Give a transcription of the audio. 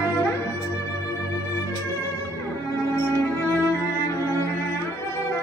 (no speech)